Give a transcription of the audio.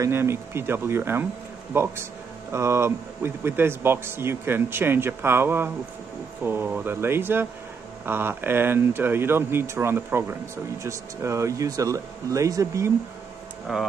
Dynamic PWM box. With this box you can change the power for the laser, and you don't need to run the program. So you just use a laser beam.